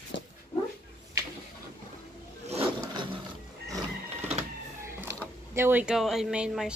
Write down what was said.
There we go, I made my